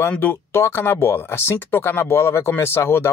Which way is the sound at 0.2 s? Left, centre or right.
Left.